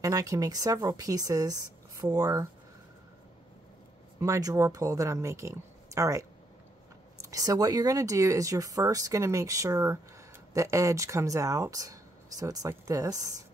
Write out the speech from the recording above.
And I can make several pieces for my drawer pull that I'm making. All right. So what you're going to do is you're first going to make sure the edge comes out. So it's like this.